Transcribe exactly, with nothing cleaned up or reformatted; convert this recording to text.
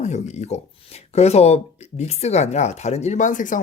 여기 이거. 그래서 mix가 아니라 다른 일반 색상.